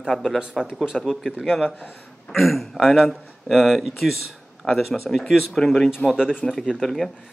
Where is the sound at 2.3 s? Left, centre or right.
Centre.